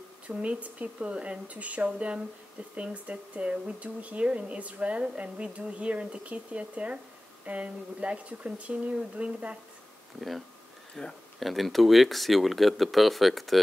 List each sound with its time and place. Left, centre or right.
0.3 s speech: right
11.0 s speech: centre
11.3 s speech: centre